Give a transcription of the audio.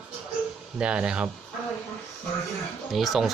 ได้นะครับ นี่ทรง